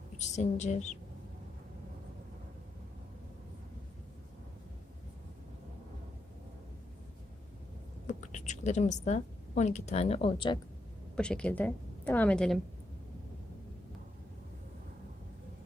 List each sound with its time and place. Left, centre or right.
0.2 s a woman's voice: left
8.0 s a woman's voice: left
11.2 s a woman's voice: centre